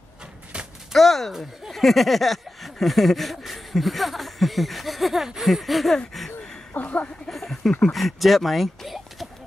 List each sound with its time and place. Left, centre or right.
0.9 s speech: centre
6.7 s speech: left
7.2 s a sound: centre
7.8 s speech: centre